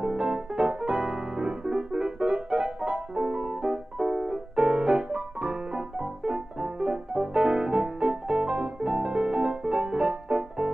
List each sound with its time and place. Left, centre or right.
0.0 s piano: centre